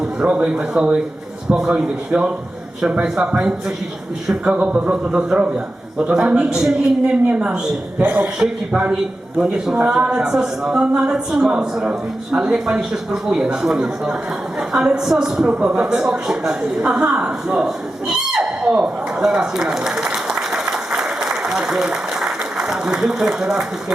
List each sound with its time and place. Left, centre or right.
0.2 s a woman's voice: centre
8.4 s a woman's voice: centre
18.3 s a sound: centre